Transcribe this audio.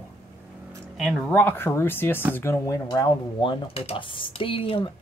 And Rock Horuseus is going to win round 1 with a Stadium